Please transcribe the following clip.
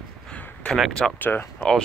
Connect up to